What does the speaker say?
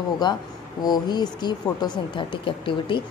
होगा वो ही इसकी फोटोसिंथेटिक एक्टिविटी।